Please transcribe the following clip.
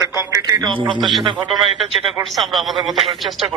Completely এটা অপ্রত্যাশিত ঘটনা, এটা যেটা ঘটছে আমরা আমাদের মতো করে চেষ্টা।